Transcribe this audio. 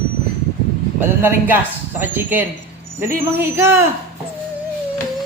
Wala na rin gas, saka chicken. Dali, manghi ka.